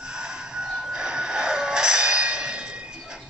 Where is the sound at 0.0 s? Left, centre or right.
Centre.